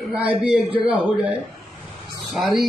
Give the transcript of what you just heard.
राय भी एक जगह हो जाए, सारी।